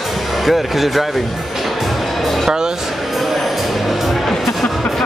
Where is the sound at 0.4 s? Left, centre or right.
Centre.